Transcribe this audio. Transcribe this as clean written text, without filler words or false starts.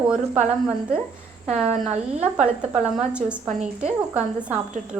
ஒரு பழம் வந்து நல்லா பழுத்த பழமாக சூஸ் பண்ணிவிட்டு உட்காந்து சாப்பிட்டுட்டு.